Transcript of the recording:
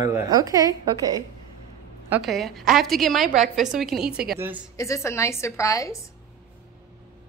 Left. Okay. I have to get my breakfast so we can eat together. This? Is this a nice surprise?